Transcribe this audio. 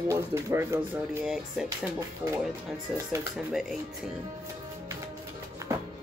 Towards the Virgo zodiac, September 4th until September 18th.